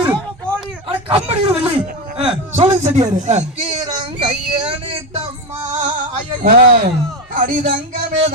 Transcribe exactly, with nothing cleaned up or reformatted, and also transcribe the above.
அட கம்பெனி வள்ளி. ஆ, சொல்லுங்க செட்டியாரு. ஆ. சீக்கிரம் கைய நீட்டம்மா. ஆ. அடி தங்கமே.